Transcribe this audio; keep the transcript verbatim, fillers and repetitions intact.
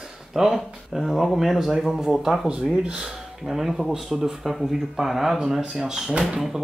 Então, é, logo menos aí vamos voltar com os vídeos. Que minha mãe nunca gostou de eu ficar com o vídeo parado, né? Sem assunto, nunca.